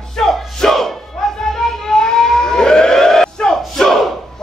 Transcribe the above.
Chaud. Chaud. Wazalendo. Chaud. Chaud.